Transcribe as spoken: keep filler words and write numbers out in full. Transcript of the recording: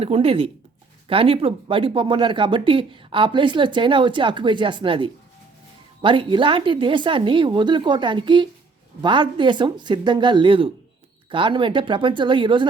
ఉండేది. కానీ ఇప్పుడు బయటికి పొమ్మన్నారు కాబట్టి ఆ ప్లేస్లో చైనా వచ్చి ఆక్యుపై చేస్తున్నది. మరి ఇలాంటి దేశాన్ని వదులుకోవటానికి భారతదేశం సిద్ధంగా లేదు. కారణం ఏంటంటే ప్రపంచంలో ఈ రోజున.